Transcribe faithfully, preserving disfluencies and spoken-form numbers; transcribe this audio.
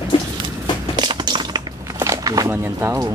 Hindi naman yan tao.